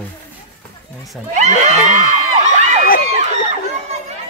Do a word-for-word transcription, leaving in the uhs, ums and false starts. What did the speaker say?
Main santai.